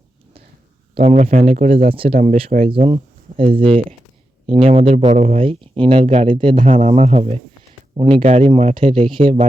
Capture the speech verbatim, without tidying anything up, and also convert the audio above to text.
তো আমরা ভ্যানে করে যাচ্ছিলাম বেশ কয়েকজন। এই যে ইনি আমাদের বড় ভাই, ইনার গাড়িতে ধান আনা হবে। উনি গাড়ি মাঠে রেখে।